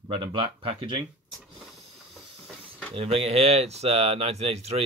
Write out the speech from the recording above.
Red and black packaging. You bring it here, it's 1983.